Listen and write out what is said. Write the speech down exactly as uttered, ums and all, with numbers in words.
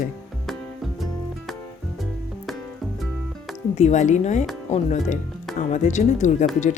দিওয়ালি নয় অন্যদের, আমাদের জন্য দুর্গাপুজোটা।